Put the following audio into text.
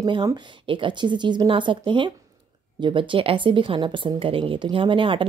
में हम एक अच्छी सी चीज़ बना सकते हैं जो बच्चे ऐसे भी खाना पसंद करेंगे। तो यहाँ मैंने आटा